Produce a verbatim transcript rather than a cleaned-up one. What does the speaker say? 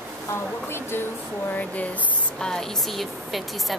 Uh, what we do for this uh, E C fifty-seven.